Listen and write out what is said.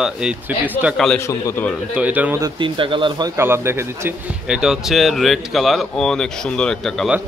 এই থ্রি পিসটা কালেকশন করতে পারবেন। তো এটার মধ্যে তিনটা কালার হয়, কালার দেখে দিচ্ছি। এটা হচ্ছে রেড কালার, অনেক সুন্দর একটা কালার।